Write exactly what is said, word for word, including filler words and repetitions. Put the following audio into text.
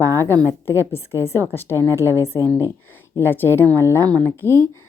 బాగా మెత్తగా పిసికేసి ఒక స్టైనర్లో వేసేయండి. ఇలా చేయడం వల్ల మనకి.